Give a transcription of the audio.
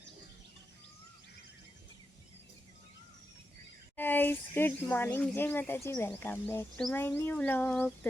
Guys, good morning, જય માતાજી. Welcome back to my new vlog. તો